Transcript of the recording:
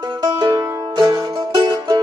(no speech)